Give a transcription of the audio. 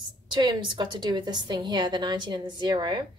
term's got to do with this thing here, the 19 and the 0.